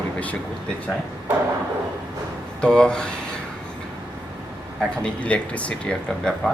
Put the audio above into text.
পরিবেশে ঘুরতে চায়। তো এখানে ইলেকট্রিসিটি একটা ব্যাপার।